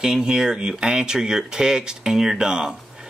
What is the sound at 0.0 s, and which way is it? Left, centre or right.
Speech, centre.